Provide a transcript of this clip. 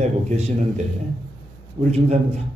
계시는데 우리 중산.